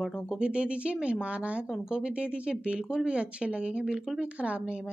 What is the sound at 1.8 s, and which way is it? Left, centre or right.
A woman's voice, right.